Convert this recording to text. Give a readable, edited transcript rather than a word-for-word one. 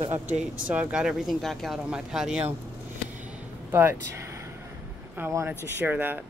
Update. So I've got everything back out on my patio, but I wanted to share that.